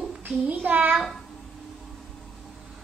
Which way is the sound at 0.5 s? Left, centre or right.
Right.